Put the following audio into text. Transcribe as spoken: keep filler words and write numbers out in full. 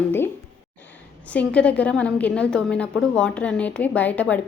ఉంది. సింక్ దగ్గర మనం గిన్నెలు తోమినప్పుడు వాటర్ అనేటివి బయట పడి.